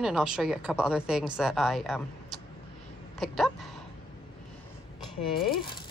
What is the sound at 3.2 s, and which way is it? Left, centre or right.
Speech, centre.